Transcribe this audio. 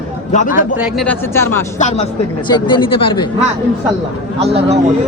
গাভীতে pregnant আছে 4 মাস। 4 মাস pregnant. Check দিয়ে নিতে পারবে? হ্যাঁ, ইনশাল্লাহ, আল্লাহর রহমতে।